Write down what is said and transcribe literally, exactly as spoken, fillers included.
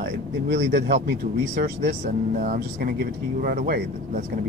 It, it really did help me to research this, and uh, I'm just gonna give it to you right away. That's gonna be.